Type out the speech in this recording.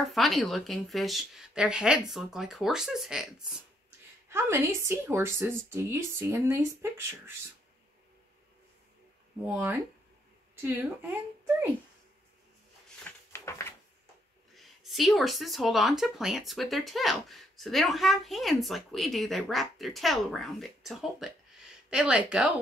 Funny looking fish. Their heads look like horses' heads. How many seahorses do you see in these pictures? 1, 2, and 3. Seahorses hold on to plants with their tail, so they don't have hands like we do. They wrap their tail around it to hold it. They let go.